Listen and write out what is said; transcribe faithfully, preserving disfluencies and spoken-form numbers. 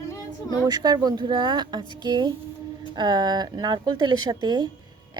নমস্কার বন্ধুরা, আজকে নারকোল তেলের সাথে।